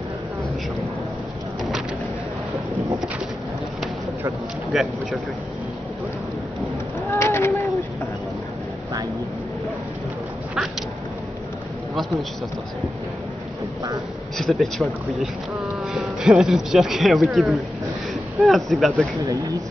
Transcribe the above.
Хорошо. Чё там? Г, вычеркивай. А, не моя ручка. 2,5 часа осталось. Сейчас опять чувак хуей. Распечатка я выкидываю. Всегда так.